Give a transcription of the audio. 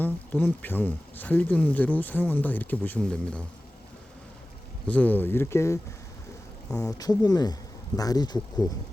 또는 병, 살균제로 사용한다, 이렇게 보시면 됩니다. 그래서 이렇게 초봄에 날이 좋고.